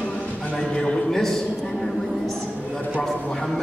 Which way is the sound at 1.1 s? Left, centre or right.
Centre.